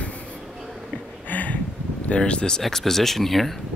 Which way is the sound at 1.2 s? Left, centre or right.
Left.